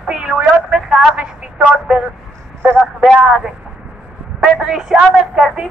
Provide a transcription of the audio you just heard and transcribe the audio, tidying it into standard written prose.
פעילויות מחאה ושביתות ברחבי הארץ. בדרישה מרכזית.